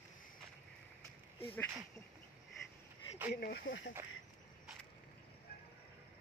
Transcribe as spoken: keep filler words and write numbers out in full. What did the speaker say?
อีก อีกหนู